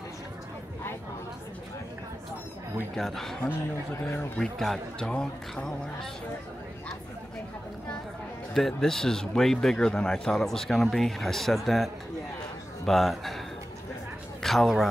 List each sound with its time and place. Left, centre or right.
3.0 s a man's voice: centre
4.0 s speech: left
4.4 s speech: centre
8.5 s a man's voice: centre
14.4 s a man's voice: centre